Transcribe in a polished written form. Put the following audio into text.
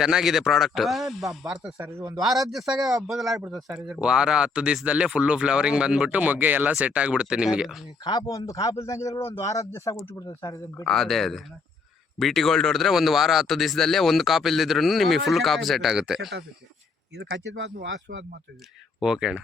ಚೆನ್ನಾಗಿದೆ ಪ್ರಾಡಕ್ಟ್. ಬರ್ತದೆ ಸರ್ ಇದು. ಒಂದು ವಾರ 10 ದಿವಸದಾಗ ಬದಲಾಗ್ಬಿಡ್ತದೆ ಸರ್ ಇದು. ವಾರ 10 ದಿವಸದಲ್ಲೇ ಫುಲ್ಲು ಫ್ಲವರಿಂಗ್ ಬಂದ್ಬಿಟ್ಟು ಮೊಗ್ಗೆ ಎಲ್ಲ ಸೆಟ್ ಆಗಿಬಿಡುತ್ತೆ ನಿಮಗೆ. ಕಾಪು ಒಂದು ಕಾಪು ಇಲ್ದಂಗಿದ್ರೆ ಕೂಡ ಒಂದು ವಾರ 10 ದಿವಸ ಬಿಟ್ಟು ಬಿಡ್ತದೆ ಸರ್ ಇದನ್ನ ಬಿಟ್ಟು. ಅದೇ. BT gold ಹೊಡೆದ್ರೆ ಒಂದು ವಾರ 10 ದಿವಸದಲ್ಲೇ ಒಂದು ಕಾಪ್ ಇಲ್ದಿದ್ರು ನಿಮಗೆ ಫುಲ್ ಕಾಪು ಸೆಟ್ ಆಗುತ್ತೆ. ಸೆಟ್ ಆಗ್ತೈತಿ. ಇದು ಖಚಿತವಾದ ವಾಸ್ತವವಾದ ಮಾತು ಇದು. ಓಕೆ ಅಣ್ಣ.